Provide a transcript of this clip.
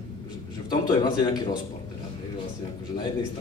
Že v tomto je vlastne nejaký rozpor teda, že vlastne akože na jednej strane.